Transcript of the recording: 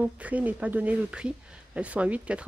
Montré mais pas donné le prix. Elles sont à 8,99.